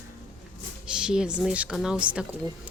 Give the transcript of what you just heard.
Ще знижка на ось таку.